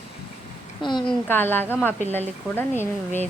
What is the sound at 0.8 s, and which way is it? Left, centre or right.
A woman's voice, centre.